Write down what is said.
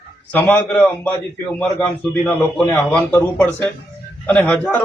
સમગ્ર અંબાજીથી ઉમરગામ સુધીના લોકોને આહવાન કરવું પડશે અને હજારો.